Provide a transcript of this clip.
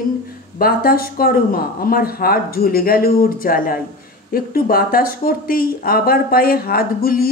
বাতাস করো মা, আমার হাড় জ্বলে গেল ওর জ্বালায়। একটু বাতাস করতেই আবার পায়ে হাত বুলিয়ে।